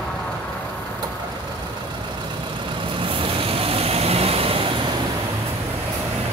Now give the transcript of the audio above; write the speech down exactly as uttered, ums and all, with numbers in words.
(no speech)